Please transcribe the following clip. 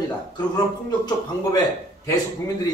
그리고 그런 폭력적 방법에 대해서 국민들이.